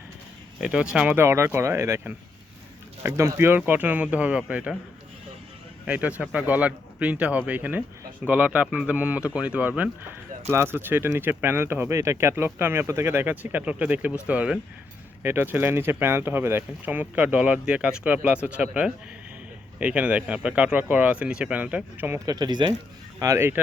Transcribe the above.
এটা হচ্ছে আমাদের অর্ডার করা। এই দেখেন, একদম পিওর কটনের মধ্যে হবে আপনার এটা। এটা হচ্ছে আপনার গলার প্রিন্টটা হবে, এখানে গলাটা আপনাদের মন মতো করে নিতে পারবেন। প্লাস হচ্ছে এটা নিচে প্যানেলটা হবে। এটা ক্যাটলগটা আমি আপনাদেরকে দেখাচ্ছি, ক্যাটলগটা দেখলে বুঝতে পারবেন। এটা হচ্ছে নিচে প্যানেলটা হবে, দেখেন চমৎকার ডলার দিয়ে কাজ করা। প্লাস হচ্ছে আপনার এইখানে দেখেন আপনার কাটওয়ার্ক করা আছে নিচে প্যানেলটা, চমৎকার একটা ডিজাইন। আর এইটা।